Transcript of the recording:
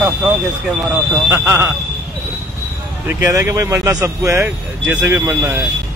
तो किसके मरो तो। ये कह रहे हैं कि भाई मरना सबको है, जैसे भी मरना है।